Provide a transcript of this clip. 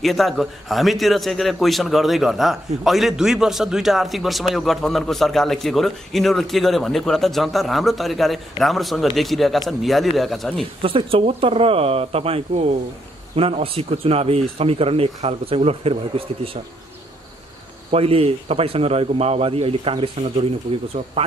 यता हामीतिर चाहिँ के अरे क्वेसन गर्दै गर्दा अहिले 2 वर्ष दुईटा आर्थिक वर्षमा यो गठबन्धनको सरकारले के गर्यो, यिनीहरूले के गर्यो भन्ने कुरा त जनता राम्रो तरिकाले राम्रोसँग देखिरहेका छन्, निहालिरहेका छन् नि। जस्तै 74 र तपाईँको 79को चुनावी समीकरण एक खालको चाहिँ उलटफेर भएको स्थिति छ। पहिले तपाईँसँग रहेको माओवादी अहिले काङ्ग्रेससँग जोडिन पुगेको छ।